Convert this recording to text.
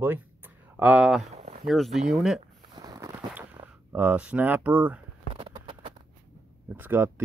Here's the unit. Snapper. It's got